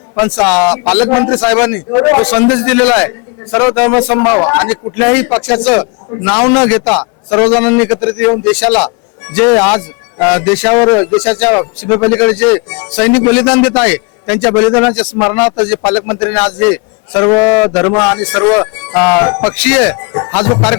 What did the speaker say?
पण पालकमंत्री साहेबांनी जो संदेश दिलेला आहे, सर्व धर्म समभाव आणि कुठल्याही पक्षाचं नाव न घेता सर्वजणांनी एकत्रित येऊन देशाला जे आज देशावर, देशाच्या सीमेपलीकडे जे सैनिक बलिदान देत आहे, त्यांच्या बलिदानाच्या स्मरणार्थ जे पालकमंत्र्यांनी आज हे सर्व धर्म आणि सर्व पक्षीय हा जो कार्यक्रम.